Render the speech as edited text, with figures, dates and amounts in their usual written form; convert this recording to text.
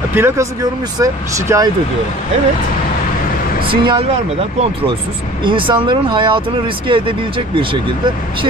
Plakası görünmüşse şikayet ediyorum. Evet. Sinyal vermeden kontrolsüz, insanların hayatını riske edebilecek bir şekilde.